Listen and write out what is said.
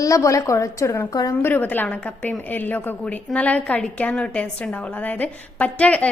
നല്ലപോലെ കുഴച്ചു കൊടുക്കണം. കുഴമ്പ് രൂപത്തിലാണ് കപ്പയും എല്ലും ഒക്കെ കൂടി, എന്നാലേ അത് കഴിക്കാനൊരു ടേസ്റ്റ് ഉണ്ടാവുള്ളൂ. അതായത് പറ്റ